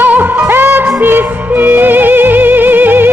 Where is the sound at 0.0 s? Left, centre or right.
Right.